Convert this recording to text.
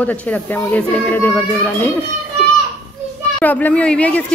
बहुत अच्छे लगते हैं मुझे, इसलिए मेरे देवर देवरानी। प्रॉब्लम ये हुई है कि इसकी।